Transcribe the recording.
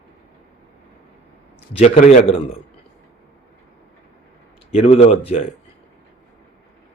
జెకర్యా గ్రంథం 8వ అధ్యాయం.